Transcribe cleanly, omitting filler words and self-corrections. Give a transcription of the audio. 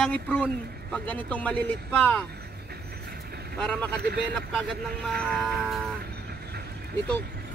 Ang i-prune pag ganitong malilit pa para makadevelop kagad ng mga ito.